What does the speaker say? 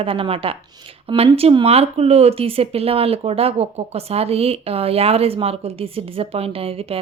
అన్నమాట. మంచి మార్కులు తీసే పిల్లవాళ్ళు కూడా ఒక్కొక్కసారి యావరేజ్ మార్కులు తీసి డిసప్పాయింట్ అనేది.